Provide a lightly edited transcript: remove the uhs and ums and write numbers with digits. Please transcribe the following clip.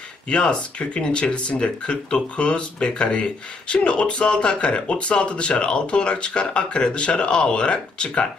Yaz kökün içerisinde 49 b kareyi. Şimdi 36 a kare. 36 dışarı 6 olarak çıkar. A kare dışarı a olarak çıkar.